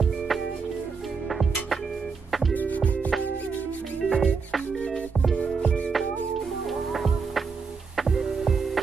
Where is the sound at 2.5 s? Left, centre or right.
Left.